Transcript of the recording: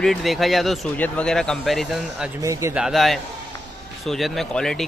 Rate देखा जाए तो सोजत वगैरह कंपैरिजन अजमेर के ज़्यादा है। सोजत में क्वालिटी।